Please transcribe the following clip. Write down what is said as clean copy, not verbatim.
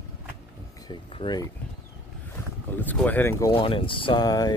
Okay, great. Well, let's go ahead and go on inside.